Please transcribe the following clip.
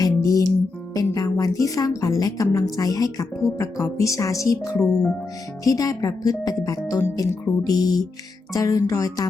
ผ่นดิน เป็นรางวัลที่สร้างขวัญและกำลังใจให้กับผู้ประกอบวิชาชีพครู ที่ได้ประพฤติปฏิบัติตนเป็นครูดี เจริญรอยตาม